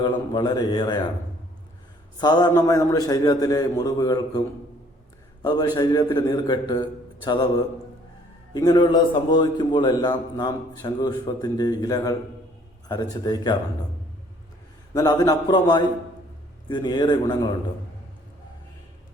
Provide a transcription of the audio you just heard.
വളരെയേറെയാണ്. സാധാരണമായി നമ്മുടെ ശരീരത്തിലെ മുറിവുകൾക്കും അതുപോലെ ശരീരത്തിലെ നീർക്കെട്ട്, ചതവ് ഇങ്ങനെയുള്ള സംഭവിക്കുമ്പോഴെല്ലാം നാം ശംഖുപുഷ്പത്തിൻ്റെ ഇലകൾ അരച്ച് തേക്കാറുണ്ട്. എന്നാൽ അതിനപ്പുറമായി ഇതിന് ഏറെ ഗുണങ്ങളുണ്ട്.